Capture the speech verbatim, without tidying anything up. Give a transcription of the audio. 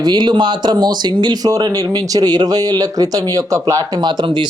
వీళ్ళు మాత్రము single floor నిర్మించారు. ఇరవై ఏళ్ళ క్రితం ఈ యొక్క ప్లాట్ ని మాత్రం.